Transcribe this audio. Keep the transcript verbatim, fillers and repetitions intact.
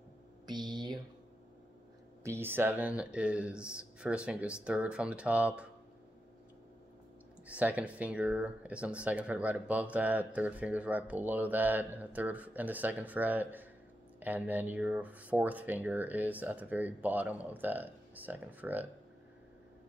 B, B seven is first finger is third from the top, second finger is on the second fret right above that, third finger is right below that, and the third and the second fret, and then your fourth finger is at the very bottom of that second fret.